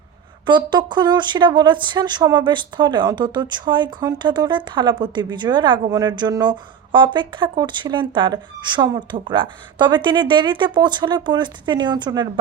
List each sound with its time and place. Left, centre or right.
0.4 s speech: centre